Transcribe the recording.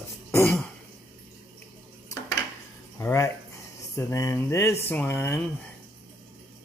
All right, so then this one.